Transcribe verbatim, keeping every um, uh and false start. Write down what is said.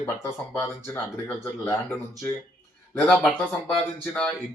భర్త సంపాదించిన agriculture land నుంచి, లేదా భర్త సంపాదించిన.